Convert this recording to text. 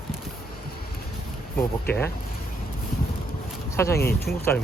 먹어볼게. 사장이 중국 사람이.